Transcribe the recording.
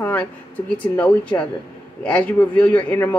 Time to get to know each other. As you reveal your innermost